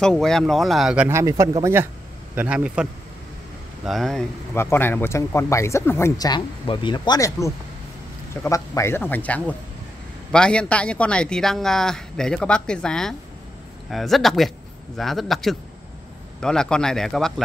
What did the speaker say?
Sâu của em nó là gần 20 phân các bác nhá, gần 20 phân. Đấy, và con này là một trong những con bảy rất là hoành tráng, bởi vì nó quá đẹp luôn. Cho các bác bảy rất là hoành tráng luôn. Và hiện tại những con này thì đang để cho các bác cái giá rất đặc biệt, giá rất đặc trưng. Đó là con này để các bác là.